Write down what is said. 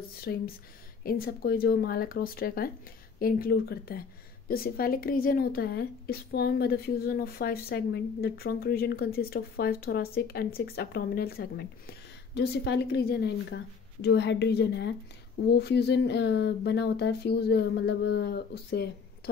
Streams, इन सबको जो मालाक्रॉस्ट्रेका है ये इंक्लूड करता है। जो सिफेलिक रीजन होता है is formed by the fusion of 5 segment. The trunk region consist of 5 thoracic and 6 abdominal segment. जो सिफेलिक रीजन है इनका, जो हेड रीजन है, वो फ्यूजन बना होता है, फ्यूज मतलब उससे।